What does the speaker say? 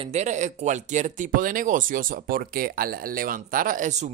Emprender cualquier tipo de negocios, porque al levantar su